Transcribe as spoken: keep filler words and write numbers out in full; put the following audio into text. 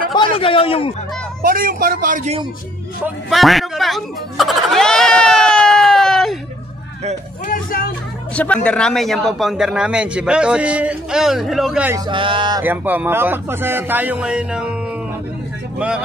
Paano gayon yung, paano yung paro-paro dyan yung... Paano pa? Yeah! Sa founder namin, yan po founder namin, si Batuts. Si, ayun, hello guys. Ah, Ayan po, mga po. Napagpasaya tayo ngayon ng mga